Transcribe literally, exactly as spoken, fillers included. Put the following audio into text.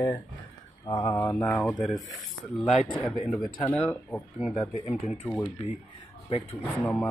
Uh, now there is light at the end of the tunnel, hoping that the M twenty-two will be back to its normal.